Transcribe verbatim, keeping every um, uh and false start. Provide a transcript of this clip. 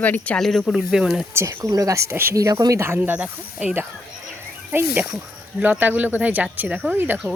বাড়ির চালের ওপর উঠবে মনে হচ্ছে কুমড়ো গাছটা, সেই রকমই ধান্দা। দেখো, এই দেখো, এই দেখো লতাগুলো কোথায় যাচ্ছে, দেখো, ওই দেখো।